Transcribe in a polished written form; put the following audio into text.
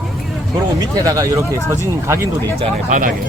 그리고 밑에다가 이렇게 서진 각인도 돼 있잖아요, 바닥에.